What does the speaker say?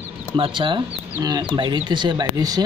বাচ্চা বাইরে হইতেছে, বাইরে হইছে।